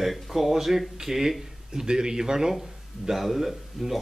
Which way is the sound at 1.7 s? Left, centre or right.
Right.